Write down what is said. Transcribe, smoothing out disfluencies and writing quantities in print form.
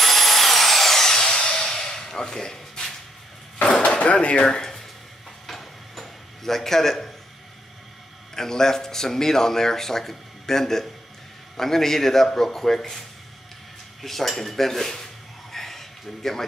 Okay, what I've done here is I cut it and left some meat on there so I could bend it. I'm going to heat it up real quick just so I can bend it and get my